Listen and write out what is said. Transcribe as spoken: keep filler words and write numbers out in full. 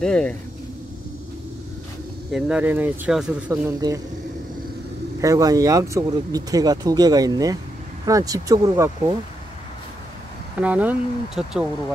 네, 옛날에는 지하수로 썼는데 배관이 양쪽으로 밑에가 두 개가 있네. 하나는 집 쪽으로 갔고 하나는 저쪽으로.